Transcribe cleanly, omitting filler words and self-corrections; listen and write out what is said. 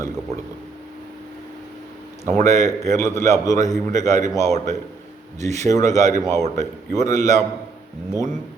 നൽകപ്പെടുന്നത്. നമ്മുടെ കേരളത്തിലെ അബ്ദുറഹീമിന്റെ കാര്യമാവട്ടെ, ജിഷയുടെ കാര്യമാവട്ടെ, ഇവരെല്ലാം മുൻ